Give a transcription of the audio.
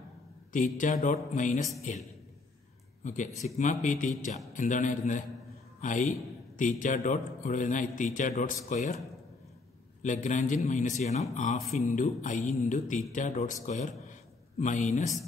Theta dot minus L. Okay, sigma P theta എന്താണ് വരുന്നത്? I theta dot, ഇവിടെ വരുന്ന I theta dot square Lagrangian minus ചെയ്യണം, half into I into theta dot square minus.